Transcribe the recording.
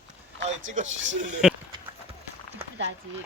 아, 찍어주실래요? 이쁘다 아직.